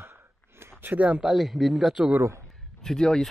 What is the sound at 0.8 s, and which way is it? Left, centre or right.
Speech, right.